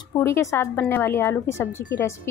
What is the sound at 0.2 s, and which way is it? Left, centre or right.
A woman's voice, centre.